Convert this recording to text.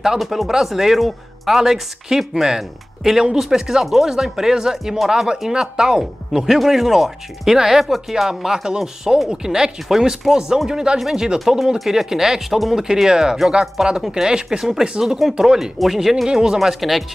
Pelo brasileiro Alex Kipman. Ele é um dos pesquisadores da empresa e morava em Natal, no Rio Grande do Norte. E na época que a marca lançou o Kinect, foi uma explosão de unidade vendida. Todo mundo queria Kinect, todo mundo queria jogar parada com Kinect, porque você não precisa do controle. Hoje em dia ninguém usa mais Kinect.